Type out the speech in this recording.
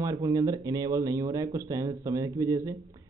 हमारे फ़ोन के अंदर इनेबल नहीं हो रहा है कुछ टाइम समय की वजह से।